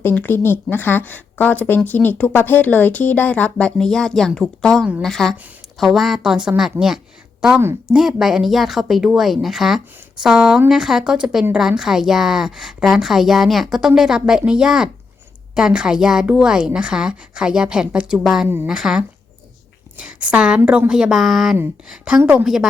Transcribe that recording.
เป็นคลินิกนะคะ ก็จะเป็นคลินิกทุกประเภทเลยที่ได้รับใบอนุญาตอย่างถูกต้องนะคะ เพราะว่าตอนสมัครเนี่ยต้องแนบใบอนุญาตเข้าไปด้วยนะคะ2นะคะก็จะเป็นร้านขายยา ร้านขายยาเนี่ยก็ต้องได้รับใบอนุญาต การขายยาด้วยนะคะ ขายยาแผนปัจจุบันนะคะ 3 โรงพยาบาล ทั้งโรงพยาบาล